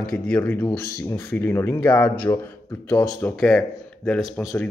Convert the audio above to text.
Anche di ridursi un filino l'ingaggio, piuttosto che delle sponsorizzazioni.